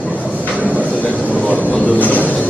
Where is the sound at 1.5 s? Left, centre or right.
Left.